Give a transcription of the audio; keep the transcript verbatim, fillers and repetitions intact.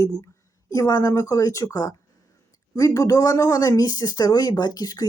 Івана Миколайчука, відбудованого на місці старої батьківської.